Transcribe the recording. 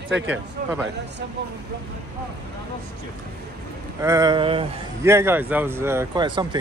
Take care. Bye-bye. Yeah, guys, that was quite something.